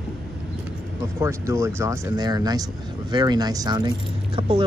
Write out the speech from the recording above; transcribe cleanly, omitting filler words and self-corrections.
Of course, dual exhaust, and they are nice, very nice sounding. A couple little